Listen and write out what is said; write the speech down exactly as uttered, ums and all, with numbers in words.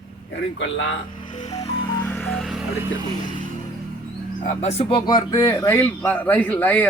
இறங்கி கொள்ளலாம். அப்படி திருப்புங்க. பஸ்ஸு போக்குவரத்து, ரயில் ரயில்.